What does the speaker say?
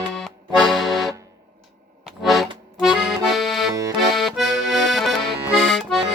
(no speech)